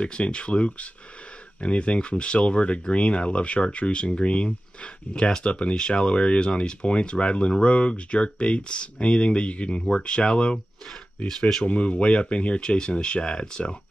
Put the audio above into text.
6-inch flukes. Anything from silver to green. I love chartreuse and green. You can cast up in these shallow areas on these points. Rattlin' rogues, jerk baits, anything that you can work shallow. These fish will move way up in here chasing the shad. So.